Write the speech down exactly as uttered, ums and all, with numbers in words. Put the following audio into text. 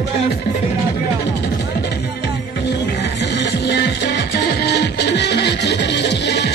Zuciyata.